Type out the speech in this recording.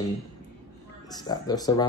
The surrounding.